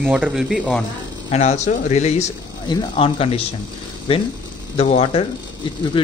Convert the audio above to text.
Motor will be on, and also relay is in on condition. When the water it will